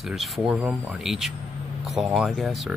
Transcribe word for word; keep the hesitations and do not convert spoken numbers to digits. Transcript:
There's four of them on each claw, I guess, or